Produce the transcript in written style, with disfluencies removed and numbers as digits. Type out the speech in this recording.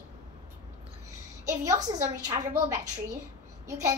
If yours is a rechargeable battery, you can